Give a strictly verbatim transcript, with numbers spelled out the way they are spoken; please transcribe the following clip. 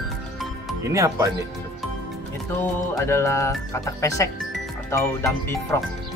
Ini apa nih? Itu adalah katak pesek atau dumpy frog.